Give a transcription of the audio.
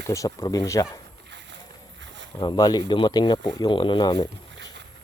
Dito sa probinsya. Bali, dumating na po yung ano namin.